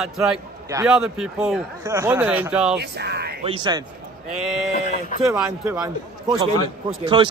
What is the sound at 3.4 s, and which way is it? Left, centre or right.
Speech, centre.